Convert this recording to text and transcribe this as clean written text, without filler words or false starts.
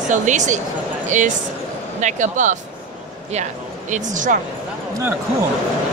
So this is like above. Yeah, it's strong. Ah, cool.